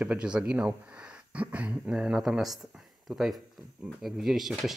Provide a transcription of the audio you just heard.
Będzie zaginał. Natomiast tutaj, jak widzieliście wcześniej,